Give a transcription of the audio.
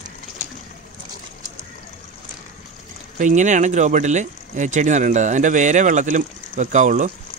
അപ്പോൾ ഇങ്ങനെയാണ് ഗ്രോ ബെഡിൽ ചെടി നടേണ്ടത്. അതിന്റെ വേരെ വെള്ളത്തിലും വെക്കാവുള്ളൂ.